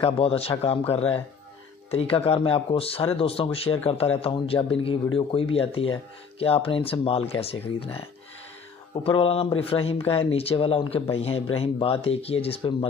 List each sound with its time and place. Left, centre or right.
0.0 s speech: left